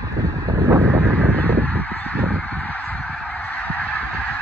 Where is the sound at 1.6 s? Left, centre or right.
Left.